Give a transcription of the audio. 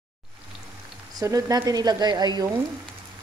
Sunod natin ilagay ay yung